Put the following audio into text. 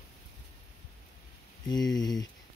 E.